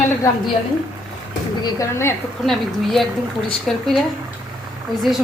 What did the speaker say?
Drum ধুইয়া নেই, কিন্তু এই কারণে এতক্ষণে আমি ধুইয়ে একদম পরিষ্কার করে ওই যে।